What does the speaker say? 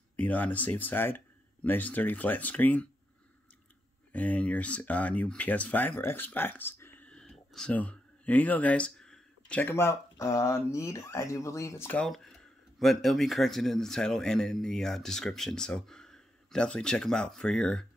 You know, on the safe side. Nice sturdy flat screen. And your new PS5 or Xbox. So there you go, guys. Check them out. Nead, I do believe it's called. But it'll be corrected in the title and in the description. So definitely check them out for your